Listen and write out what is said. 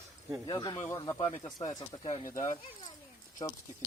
Я думаю, вам на память останется вот такая медаль. Чопский.